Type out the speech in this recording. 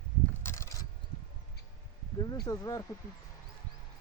Дивлюся зверху тут.